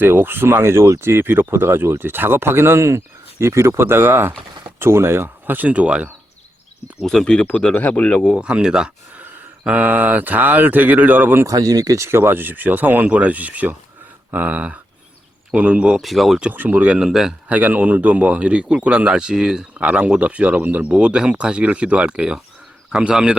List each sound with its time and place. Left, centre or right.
0.0 s speech: right
7.0 s speech: centre
7.5 s speech: left
8.4 s speech: centre
9.6 s speech: right
11.4 s speech: right
12.0 s speech: right; by 16.0 s centre
16.0 s speech: centre
16.5 s speech: right
17.1 s speech: centre
17.5 s speech: right